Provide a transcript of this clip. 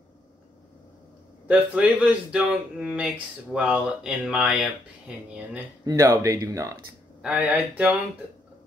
The flavors don't mix well, in my opinion. No, they do not. I don't.